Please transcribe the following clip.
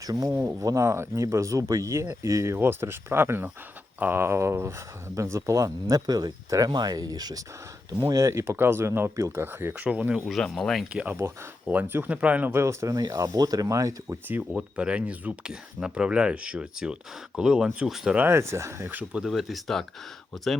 Чому вона ніби зуби є і гостриш правильно, а бензопила не пилить, тримає її щось. Тому я і показую на опілках, якщо вони вже маленькі, або ланцюг неправильно виострений, або тримають оці от передні зубки, направляючі оці от. Коли ланцюг стирається, якщо подивитись так, оцей